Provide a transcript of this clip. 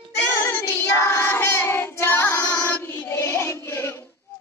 दिल दिया है जान भी देंगे।